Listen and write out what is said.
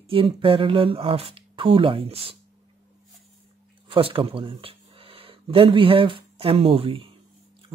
In parallel of two lines, first component. Then we have MOV.